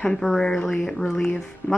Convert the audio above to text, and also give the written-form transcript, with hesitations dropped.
Temporarily relieve